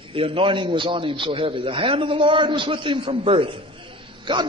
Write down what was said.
The anointing was on him so heavy. The hand of the Lord was with him from birth. God